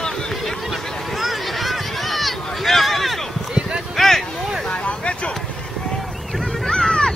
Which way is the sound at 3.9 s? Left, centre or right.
Centre.